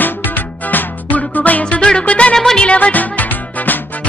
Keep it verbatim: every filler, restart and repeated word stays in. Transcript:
ఉడుకు వయసు దుడుకుతనము నిలవదు.